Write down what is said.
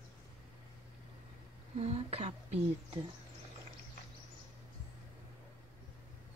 Ah, capeta.